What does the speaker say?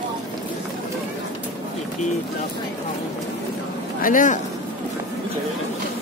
Ada.